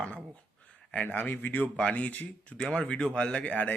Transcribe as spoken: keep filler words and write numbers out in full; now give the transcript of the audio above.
বানাবো। অ্যান্ড আমি ভিডিও বানিয়েছি, যদি আমার ভিডিও ভালো লাগে অ্যাড।